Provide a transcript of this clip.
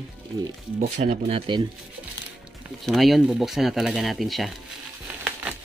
Buksan na po natin. So ngayon, bubuksan na talaga natin siya.